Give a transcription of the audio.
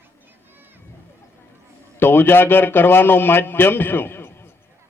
તો ઉજાગર કરવાનો માધ્યમ શું?